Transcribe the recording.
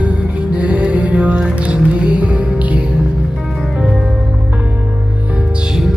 내려앉은 이 길.